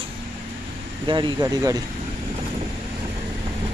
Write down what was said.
गाडी गाडी गाडी।